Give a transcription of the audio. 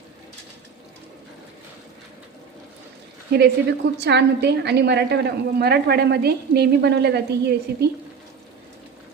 ही recipe खूप छान होते आणि मराठवाड्यामध्ये नेहमी बनवल्या जाते ही रेसिपी.